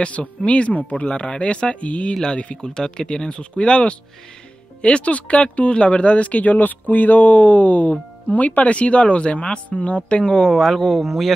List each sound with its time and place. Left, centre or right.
0.0 s speech: left
0.7 s speech: left
1.0 s speech: left
2.6 s speech: centre
10.5 s speech: centre